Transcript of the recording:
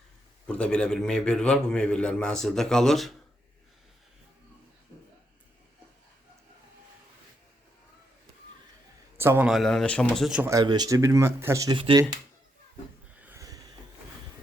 Burada belə bir mebel var. Bu mebellər mənzildə qalır. Cavan ailələrin yaşaması çox əlverişli bir təklifdir.